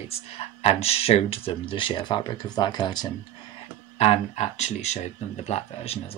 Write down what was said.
And showed them the sheer fabric of that curtain and actually showed them the black version as